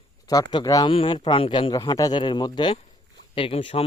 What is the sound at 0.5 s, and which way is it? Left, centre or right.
A man's voice, centre.